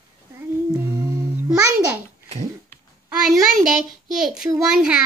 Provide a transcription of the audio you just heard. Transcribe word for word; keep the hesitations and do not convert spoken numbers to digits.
Monday. Monday. Okay. On Monday, he ate through one half.